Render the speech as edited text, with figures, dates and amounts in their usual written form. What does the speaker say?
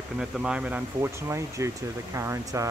Open at the moment, unfortunately, due to the current